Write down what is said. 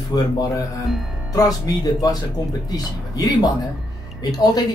Voor, maar trust me, dit was 'n kompetisie. Want hierdie manne het altyd die